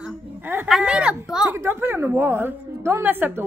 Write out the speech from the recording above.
I made a ball. Don't put it on the wall. Don't mess up the